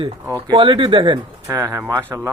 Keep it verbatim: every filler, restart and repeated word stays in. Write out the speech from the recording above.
ওকে। Quality দেখেন। হ্যাঁ হ্যাঁ মাশাআল্লাহ।